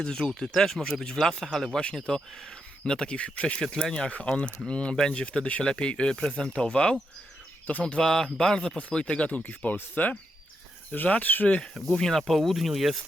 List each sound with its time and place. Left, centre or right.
0.0 s speech: centre
11.7 s speech: centre